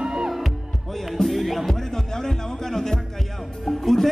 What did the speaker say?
Oye, increíble, las mujeres donde abren la boca nos dejan callados. Usted